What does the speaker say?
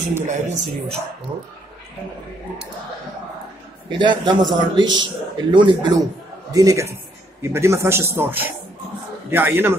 من ال iodine solution اهو كده. ده ما ظهرليش اللون ال blue، دي negative، يبقى دي ما فيهاش starch، دي عينه ما.